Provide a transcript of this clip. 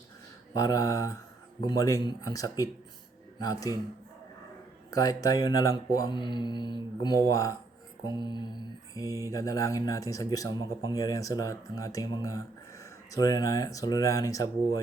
Para gumaling ang sakit natin. Kahit tayo na lang po ang gumawa, kung idadalangin natin sa Diyos ang makapangyarihan sa lahat ng ating mga suliranin sa buhay.